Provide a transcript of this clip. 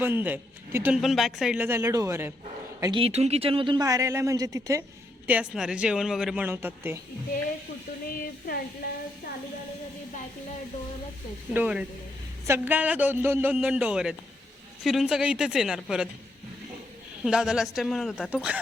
बंद आहे. तिथून पण बॅक साईडला जायला डोअर आहे, कारण की इथून किचनमधून बाहेर यायला म्हणजे तिथे ते असणार आहे, जेवण वगैरे बनवतात ते. इथे कुठूनही फ्रंटला चालू झालं तरी बॅकला डोअरच. डोअर आहेत सगळ्याला, दोन दोन दोन दोन डोअर आहेत. फिरून सगळं इथेच येणार परत. दादा लास्ट टाइम म्हणत होता तो.